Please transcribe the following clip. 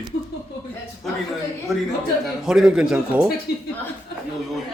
허리는 괜찮은데 허리는 괜찮고. 요.